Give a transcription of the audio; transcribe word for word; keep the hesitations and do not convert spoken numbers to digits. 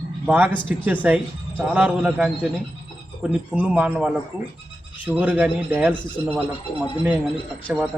బాగా స్టిచెస్ అయ్యి చాలా రోజుల కాంచని కొన్ని పుండ్లు మారిన వాళ్ళకు, షుగర్ కానీ, డయాలసిస్ ఉన్న వాళ్ళకు, మధుమేహం కానీ, పక్షవాతం.